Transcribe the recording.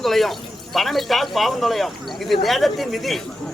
தொலையும், பணமிட்டால் பாவம் தொலையும். இது வேதத்தின் விதி.